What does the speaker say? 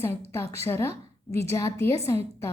ಸಂಯುಕ್ತಾಕ್ಷರ, ವಿಜಾತೀಯ ಸಂಯುಕ್ತ.